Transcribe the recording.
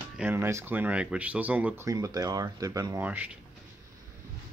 And a nice clean rag, which those don't look clean, but they are. They've been washed.